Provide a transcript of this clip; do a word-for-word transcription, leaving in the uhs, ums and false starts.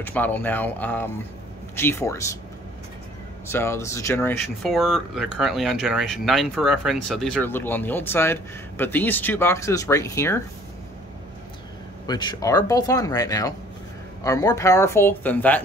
Which model now, um, G fours. So this is generation four. They're currently on generation nine for reference, so these are a little on the old side. But these two boxes right here, which are both on right now, are more powerful than that.